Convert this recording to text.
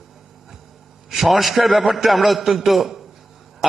সংস্কার ব্যাপারটা আমরা অত্যন্ত।